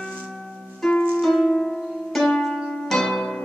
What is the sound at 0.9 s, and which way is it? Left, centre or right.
Music, centre.